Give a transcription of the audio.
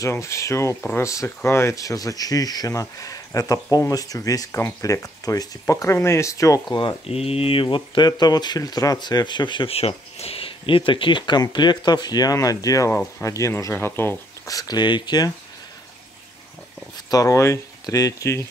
Все просыхает, все зачищено. Это полностью весь комплект. То есть и покрывные стекла, и вот эта вот фильтрация, все-все-все. И таких комплектов я наделал. Один уже готов к склейке. Второй, третий.